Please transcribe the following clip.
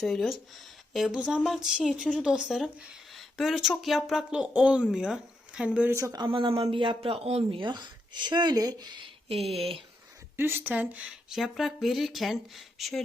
Söylüyoruz. Bu zambak çiçeği türü dostlarım böyle çok yapraklı olmuyor. Hani böyle çok aman aman bir yaprağı olmuyor. Şöyle üstten yaprak verirken şöyle.